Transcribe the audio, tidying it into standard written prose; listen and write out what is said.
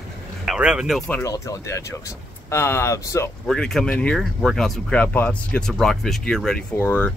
Now we're having no fun at all telling dad jokes. So we're gonna come in here, work on some crab pots, get some rockfish gear ready for her.